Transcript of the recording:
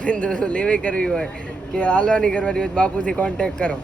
લેવી કરવી હોય કે હાલવાની કરવાની હોય તો બાપુથી કોન્ટેક્ટ કરો.